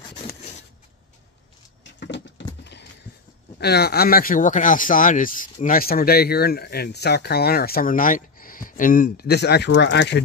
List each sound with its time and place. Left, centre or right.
2.0 s patter: left
2.6 s a sound: left
3.5 s speech: left